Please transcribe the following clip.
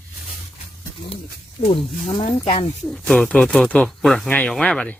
บุญหัวมันกัน โตโตโตโตพูดอะไงออกมาบัดนี้